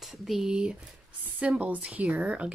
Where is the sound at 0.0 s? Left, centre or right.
Centre.